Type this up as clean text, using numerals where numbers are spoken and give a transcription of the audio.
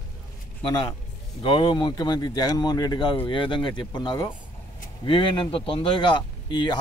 మన గౌరవ ముఖ్యమంత్రి జగన్మోహన్ రెడ్డి గారు ఏ విధంగా చెప్పున్నారో వీలైనంత తొందరగా ఈ